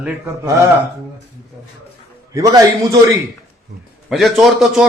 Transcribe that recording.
Late करतो. हा, ही बघा, ही मुजोरी म्हणजे चोर तो चोर.